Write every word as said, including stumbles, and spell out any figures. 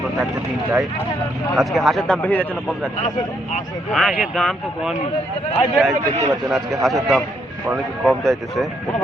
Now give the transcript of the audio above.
যাচ্ছে তিনটায়। আজকে হাঁসের দাম বেশি যাচ্ছে না কম যাচ্ছে? হাঁসের দাম তো কমই। Guys, দেখতে পাচ্ছেন আজকে হাঁসের দাম অনেক কম যাইতেছে।